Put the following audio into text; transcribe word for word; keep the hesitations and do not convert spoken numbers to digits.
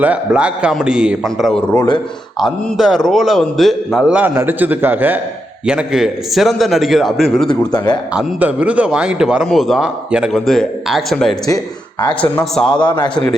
Black comedy பண்ணுற ஒரு roll. அந்த ரோலை வந்து நல்லா நடித்ததுக்காக எனக்கு சிறந்த நடிகர் அப்படின்னு விருது கொடுத்தாங்க. அந்த விருதை வாங்கிட்டு வரும்போது தான் எனக்கு வந்து ஆக்சிடென்ட் ஆகிடுச்சு. ஆக்சிடென்ட்னா சாதாரண ஆக்சிடென்ட் கிடையாது.